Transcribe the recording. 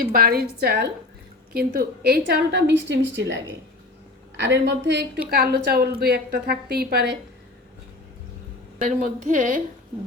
বাড়ির চাল, কিন্তু এই চালটা মিষ্টি মিষ্টি লাগে। আর এর মধ্যে একটু কালো চাউল দুই একটা থাকতেই পারে। এর মধ্যে।